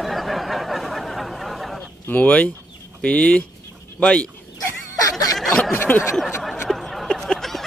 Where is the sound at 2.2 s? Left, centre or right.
Centre.